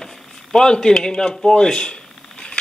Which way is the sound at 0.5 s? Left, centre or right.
Centre.